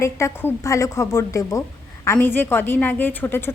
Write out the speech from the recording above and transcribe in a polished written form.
একটা খুব ভালো খবর দেব। আমি যে কদিন আগে ছোট ছোট।